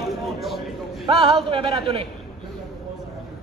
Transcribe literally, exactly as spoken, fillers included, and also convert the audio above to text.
Pää haltuun ja vedät yli.